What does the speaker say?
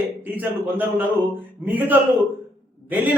టీచర్లు కొందరు ఉన్నారు, మిగతాళ్ళు వెళ్ళిన.